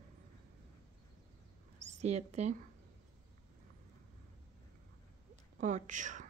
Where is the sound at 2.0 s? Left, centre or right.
Right.